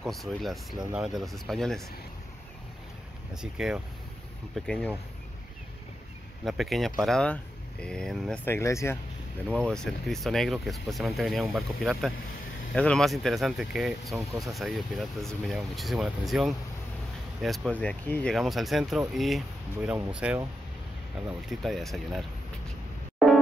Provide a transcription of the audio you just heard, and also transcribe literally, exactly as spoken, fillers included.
Construir las, las naves de los españoles. Así que un pequeño, una pequeña parada en esta iglesia. De nuevo es el Cristo Negro, que supuestamente venía en un barco pirata. Eso es lo más interesante, que son cosas ahí de piratas, eso me llama muchísimo la atención. Ya después de aquí llegamos al centro y voy a ir a un museo, a dar una vueltita y a desayunar.